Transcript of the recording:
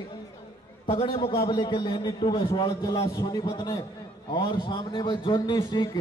तगड़े मुकाबले के लिए निट्टू भैंसवाल जिला सोनीपत ने और सामने भाई जोनी सिख।